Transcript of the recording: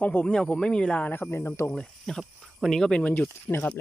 ของผมเนี่ยผมไม่มีเวลานะครับเรียนตามตรงเลยนะครับ วันนี้ก็เป็นวันหยุดนะครับ